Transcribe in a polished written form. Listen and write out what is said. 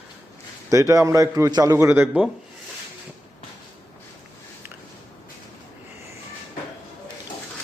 তো এটা আমরা একটু চালু করে দেখব।